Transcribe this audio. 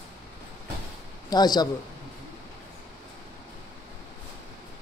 はい、しゃぶ。